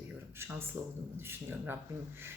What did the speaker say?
Duyuyorum. Şanslı olduğumu düşünüyorum. Rabbim.